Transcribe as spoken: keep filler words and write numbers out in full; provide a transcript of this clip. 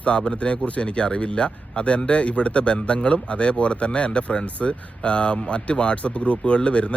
സ്ഥാപനത്തിനെക്കുറിച്ച് എനിക്ക് അറിവില്ല. അതെന്റെ ഇവിടുത്തെ ബന്ധങ്ങളും അതേപോലെ തന്നെ എന്റെ ഫ്രണ്ട്സ്, മറ്റ് വാട്സപ്പ് ഗ്രൂപ്പുകളിൽ വരുന്ന.